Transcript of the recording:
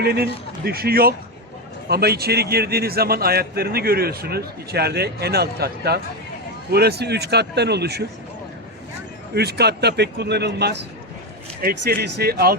Kulenin dışı yok ama içeri girdiğiniz zaman ayaklarını görüyorsunuz içeride en alt katta. Burası 3 kattan oluşur. Üst katta pek kullanılmaz. Ekserisi alt.